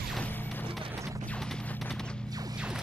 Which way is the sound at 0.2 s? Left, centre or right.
Left.